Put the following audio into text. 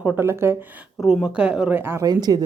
ഹോട്ടലൊക്കെ റൂമൊക്കെ അറേഞ്ച് ചെയ്ത്.